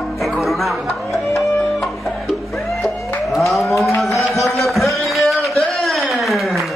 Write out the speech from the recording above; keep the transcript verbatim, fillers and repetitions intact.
Te coronamos. המון מזל טוב לפרי ירדן!